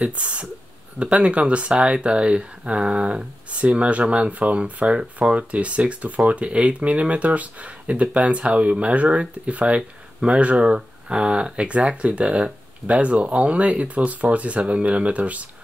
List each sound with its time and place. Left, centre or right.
0.0 s speech: right
4.9 s speech: centre
5.5 s speech: right